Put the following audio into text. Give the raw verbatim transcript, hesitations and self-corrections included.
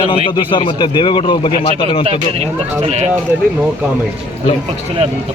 ಅನ್ನುವಂಥದ್ದು ಸರ್, ಮತ್ತೆ ದೇವೇಗೌಡರ ಬಗ್ಗೆ ಮಾತಾಡಿರುವಂಥದ್ದು. ಆ ವಿಚಾರದಲ್ಲಿ ನೋ ಕಾಮೆಂಟ್. ನಿಮ್ಮ ಪಕ್ಷದಲ್ಲೇ ಅದನ್ನ.